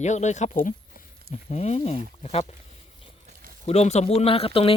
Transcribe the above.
เยอะเลยครับผม นะครับ อุดมสมบูรณ์มากครับตรงนี้